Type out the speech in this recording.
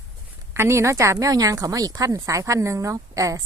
อันนี้เนาะจ้ะ แมวยางเข้ามาอีกพันธุ์สายพันธุ์หนึ่งเนาะ